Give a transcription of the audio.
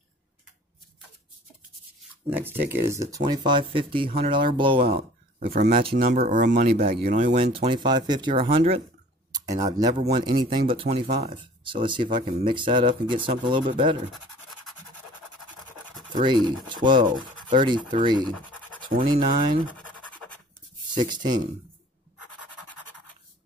Next ticket is the 25, 50, $100 blowout. Look for a matching number or a money bag. You can only win 25, 50, or 100, and I've never won anything but 25. So let's see if I can mix that up and get something a little bit better. 3, 12, 33, 29, 16.